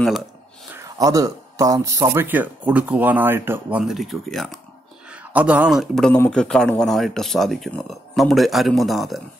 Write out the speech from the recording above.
അത് താൻ സഭയ്ക്ക് കൊടുക്കുവാനായിട്ട് വന്നിരിക്കുകയാണ്. അതാണ് ഇവിടെ നമുക്ക് കാണുവാനായിട്ട് സാധിക്കുന്നത്. നമ്മുടെ അരുമനാഥൻ.